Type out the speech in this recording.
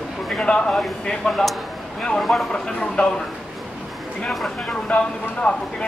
കുട്ടികളുടെ ഇത് സേഫ് അല്ല, ഇങ്ങനെ ഒരുപാട് പ്രശ്നങ്ങൾ ഉണ്ടാവുന്നുണ്ട്. ഇങ്ങനെ പ്രശ്നങ്ങൾ ഉണ്ടാവുന്നത് കൊണ്ട് ആ കുട്ടികൾ.